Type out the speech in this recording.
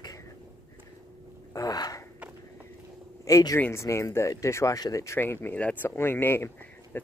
Adrian's name, the dishwasher that trained me, that's the only name.